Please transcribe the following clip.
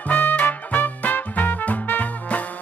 (no speech)